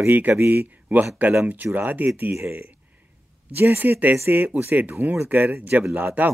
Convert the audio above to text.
कभी कभी वह कलम चुरा देती है, जैसे तैसे उसे ढूंढ कर जब लाता।